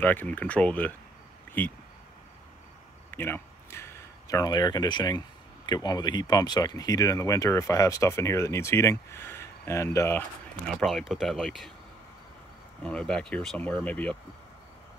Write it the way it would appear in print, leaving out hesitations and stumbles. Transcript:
I can control the heat, you know, turn on the air conditioning, get one with a heat pump so I can heat it in the winter if I have stuff in here that needs heating. And, you know, I'll probably put that like, I don't know, back here somewhere, maybe up.